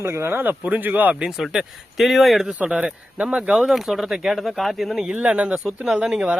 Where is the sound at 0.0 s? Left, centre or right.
Right.